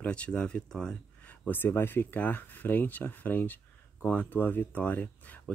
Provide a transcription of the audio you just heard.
para te dar vitória. Você vai ficar frente a frente com a tua vitória.